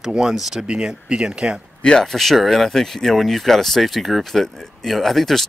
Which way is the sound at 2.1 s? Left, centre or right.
Centre.